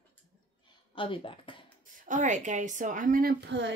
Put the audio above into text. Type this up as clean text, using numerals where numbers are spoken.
I'll be back. Alright guys, so I'm going to put